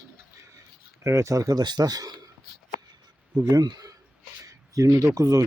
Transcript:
Evet arkadaşlar. Bugün 29.